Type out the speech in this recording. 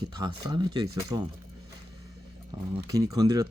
다 싸매져 있어서 괜히 건드렸.